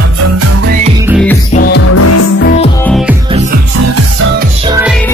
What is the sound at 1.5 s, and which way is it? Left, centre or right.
Music, left.